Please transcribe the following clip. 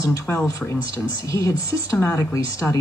2012, for instance, he had systematically studied.